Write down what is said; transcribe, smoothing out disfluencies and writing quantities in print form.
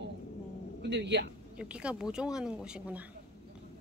근데 이게 여기가 모종하는 곳이구나.